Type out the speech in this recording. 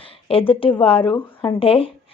ఎదుటివారు అంటే.